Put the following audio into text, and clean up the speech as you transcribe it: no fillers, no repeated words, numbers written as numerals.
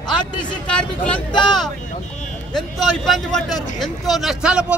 RTC కార్మికులంతా ఎంతో ఇబ్బంది పడ్డారు, ఎంతో నష్టాల.